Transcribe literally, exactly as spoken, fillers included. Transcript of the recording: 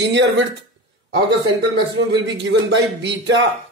Linear width of the central maximum will be given by beta.